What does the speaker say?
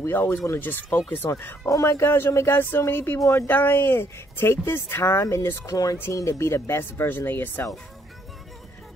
We always want to just focus on, oh my gosh, so many people are dying. Take this time in this quarantine to be the best version of yourself.